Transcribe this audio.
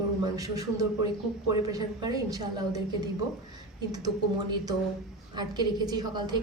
গরুর মাংস সুন্দর করে কুক করে প্রেশার কুকারে ইনশাআল্লাহ ওদেরকে দিব। কিন্তু টুকুমণি তো আটকে রেখেছি সকাল থেকে।